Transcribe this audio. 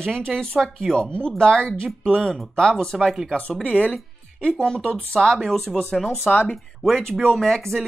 Gente, é isso aqui, ó, mudar de plano, tá? Você vai clicar sobre ele e, como todos sabem, ou se você não sabe, o HBO Max ele